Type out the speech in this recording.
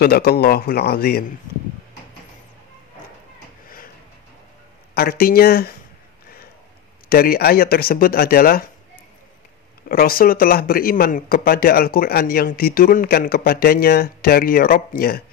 Shadaqallahul azim. Artinya dari ayat tersebut adalah Rasul telah beriman kepada Al-Quran yang diturunkan kepadanya dari Rabbnya.